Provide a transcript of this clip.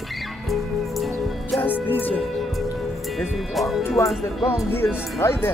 Just this way. As we walk towards the Ngong Hills right there.